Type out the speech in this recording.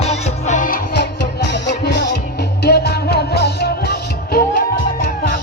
สุขสันต์สุขและสนุกพี่น้องเที่ยวตามหอมทอดสองรักทุกคนมาจาก